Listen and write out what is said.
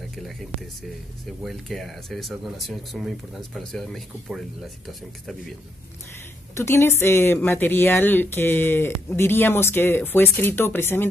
Que la gente se vuelque a hacer esas donaciones que son muy importantes para la Ciudad de México por la situación que está viviendo. Tú tienes material que diríamos que fue escrito precisamente.